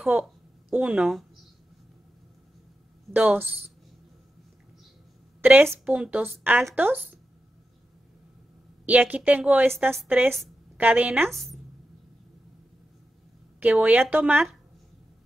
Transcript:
1, 2, 3 puntos altos y aquí tengo estas 3 cadenas que voy a tomar.